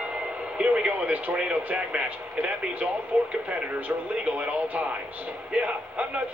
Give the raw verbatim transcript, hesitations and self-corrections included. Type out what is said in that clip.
Here we go in this tornado tag match, and that means all four competitors are legal at all times. Yeah, I'm not